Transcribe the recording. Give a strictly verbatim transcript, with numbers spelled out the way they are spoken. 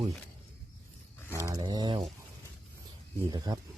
มาแล้ว นี่แหละครับ